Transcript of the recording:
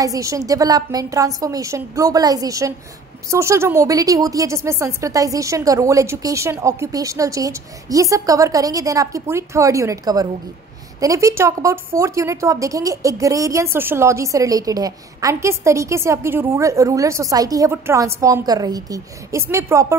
Development, transformation, globalisation, social जो mobility होती है जिसमें संस्कृताइजेशन का role, education, occupational change, ये सब कवर करेंगे। Then आपकी पूरी third unit cover होगी। Then if we talk about fourth unit तो आप देखेंगे एग्रेरियन सोशोलॉजी से रिलेटेड है एंड किस तरीके से आपकी जो रूरल सोसाइटी है वो ट्रांसफॉर्म कर रही थी। इसमें प्रॉपर